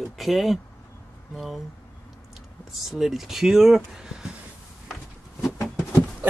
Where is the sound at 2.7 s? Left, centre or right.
Centre.